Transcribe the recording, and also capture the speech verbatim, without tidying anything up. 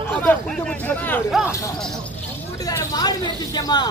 அப்படியே குஞ்சு பிடிச்சி கட்டிடுவாரு. வீட்டுக்கார மாடு மேய்ச்சிச்சம்மா.